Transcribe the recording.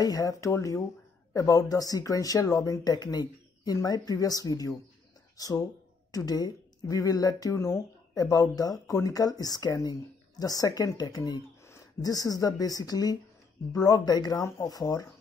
I have told you about the sequential lobing technique in my previous video. So today we will let you know about the conical scanning, the second technique. This is the basically block diagram of our